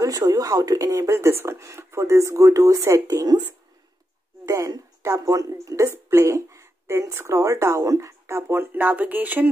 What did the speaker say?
I will show you how to enable this one. For this, go to settings, then tap on display, then scroll down, tap on navigation.